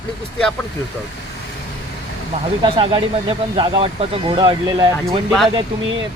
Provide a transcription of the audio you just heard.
आपली कुस्ती आपण खेळतो आहोत. महाविकास आघाडीमध्ये पण जागा वाटपाचं घोडं अडलेलं आहे. भिवंडीमध्ये तुम्ही.